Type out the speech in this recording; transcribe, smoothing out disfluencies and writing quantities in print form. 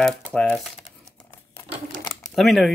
Draft class. Let me know who